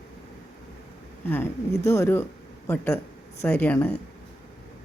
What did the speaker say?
ഇതും ഒരു പട്ട് സാരിയാണ്.